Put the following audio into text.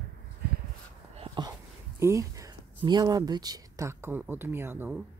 O, i miała być taką odmianą.